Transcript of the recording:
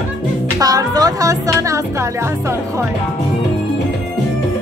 فرزاد هستن از قلعه حسن خانی.